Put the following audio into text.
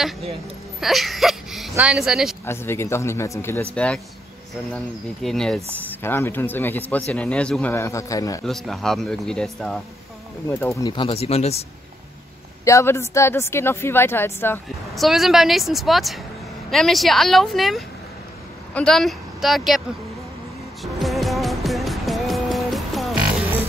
Nee. Nein, ist er nicht. Also wir gehen doch nicht mehr zum Killesberg, sondern wir gehen jetzt, keine Ahnung, wir tun uns irgendwelche Spots hier in der Nähe suchen, weil wir einfach keine Lust mehr haben. Irgendwie, der ist da irgendwo da auch in die Pampa, sieht man das? Ja, aber das geht noch viel weiter als da. So, wir sind beim nächsten Spot. Nämlich hier Anlauf nehmen und dann da gappen.